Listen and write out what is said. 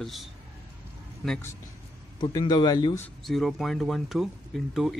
Next, putting the values 0.12 into